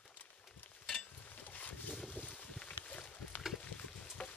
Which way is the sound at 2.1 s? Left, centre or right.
Left.